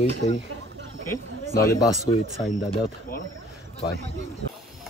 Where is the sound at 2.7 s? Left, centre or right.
Left.